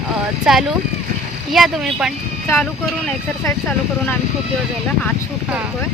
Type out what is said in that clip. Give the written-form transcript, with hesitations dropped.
चालू. या तुम्ही पण. चालू करून, एक्सरसाइज चालू करून आम्ही खूप दिवस झालं. आज शूट करतोय.